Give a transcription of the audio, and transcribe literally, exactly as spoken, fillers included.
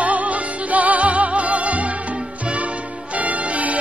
Dos.